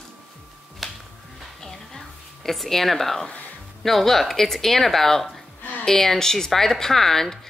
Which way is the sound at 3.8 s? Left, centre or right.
Centre.